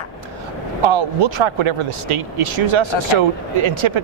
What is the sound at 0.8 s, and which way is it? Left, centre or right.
Speech, right.